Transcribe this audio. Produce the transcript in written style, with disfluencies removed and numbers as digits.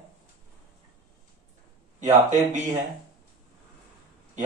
यहाँ पे बी है।